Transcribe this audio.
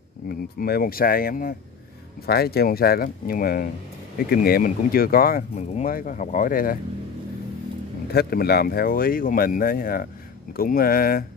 Mình mê bonsai lắm đó, phải chơi bonsai lắm, nhưng mà cái kinh nghiệm mình cũng chưa có, mình cũng mới có học hỏi đây thôi. Mình thích thì mình làm theo ý của mình đấy. Mình cũng.